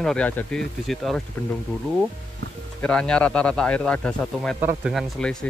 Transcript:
Lur ya. Jadi di situ harus dibendung dulu. Sekiranya rata-rata air ada 1 meter dengan selisih.